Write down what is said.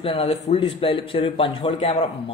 അത് ഫുൾ ഡിസ്പ്ലേയിൽ ചെറിയ punch whole camera.